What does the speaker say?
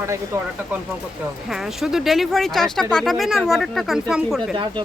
কিন্তু অর্ডারটা কনফার্ম করতে হবে। হ্যাঁ, শুধু ডেলিভারি চার্জটা পাঠাবেন আর অর্ডারটা কনফার্ম করবেন। যার।